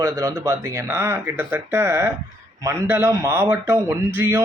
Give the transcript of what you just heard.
வந்து பார்த்தீங்கன்னா கிட்டத்தட்ட மண்டலம், மாவட்டம், ஒன்றியம்.